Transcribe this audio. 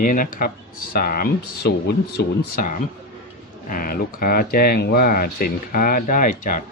นี้นะครับ 3003ลูกค้าแจ้งว่าสินค้าได้จาก